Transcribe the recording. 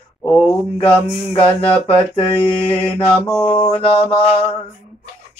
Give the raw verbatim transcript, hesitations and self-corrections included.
Om Gam Ganapataye Namo Namah.